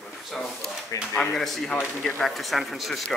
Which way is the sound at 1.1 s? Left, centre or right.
Centre.